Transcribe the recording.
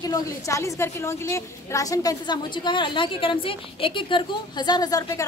के लोगों के लिए, 40 घर के लोगों के लिए राशन का इंतजाम हो चुका है। अल्लाह के करम से एक एक घर को हजार हजार रुपए का।